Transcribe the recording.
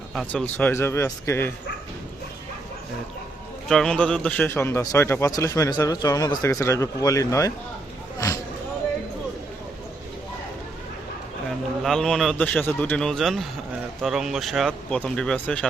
আঁচল 6 যাবে আজকে চরমন্তাজের উদ্দেশ্যে সন্ধ্যা 6টা 45 মিনিটে ছাড়বে। চরমন্তাজ থেকে ছেড়ে আসবে পূবালী 9। লালমোহনের উদ্দেশ্যে আছে দুটি নৌযান, তরঙ্গ 7 প্রথম ডিপে আছে।